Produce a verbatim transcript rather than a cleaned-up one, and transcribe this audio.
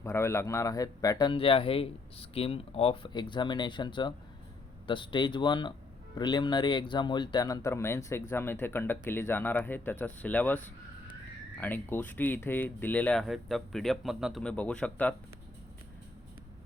भरावे लागणार आहेत. पॅटर्न जे आहे स्कीम ऑफ एक्झामिनेशनचं, तर stage one preliminary exam होईल, त्यानंतर मेन्स एक्झाम इथे कंडक्ट केली जाणार आहे. त्याचा सिलेबस आणि गोष्टी इथे दिलेल्या आहेत, त्या पी डी एफमधनं तुम्ही बघू शकतात.